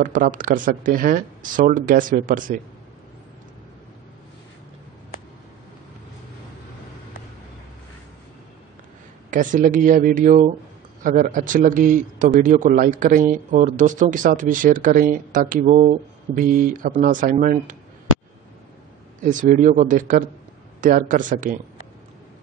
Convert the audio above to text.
प्राप्त कर सकते हैं solid gas vapour से। कैसी लगी यह वीडियो? अगर अच्छी लगी तो वीडियो को लाइक करें और दोस्तों के साथ भी शेयर करें ताकि वो भी अपना असाइनमेंट इस वीडियो को देखकर तैयार कर सकें।